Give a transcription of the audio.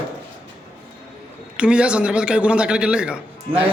तुम्ही या संदर्भात काही गुन्हा दाखल केला आहे का? नाही.